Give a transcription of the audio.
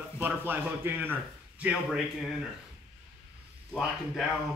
Butterfly hooking or jailbreaking or locking down.